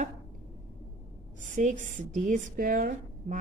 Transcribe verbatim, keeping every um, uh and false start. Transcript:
Six d square.